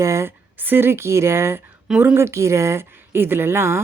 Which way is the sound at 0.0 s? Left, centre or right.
Right.